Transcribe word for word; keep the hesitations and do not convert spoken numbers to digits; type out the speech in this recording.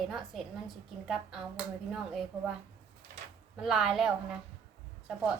เนาะเสร็จมันสิกินกับเอาพ่อแม่พี่น้องเอ้ยเพราะว่า มันลายแล้วนะ เฉพาะ